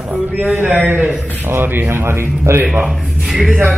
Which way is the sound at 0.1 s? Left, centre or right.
Right.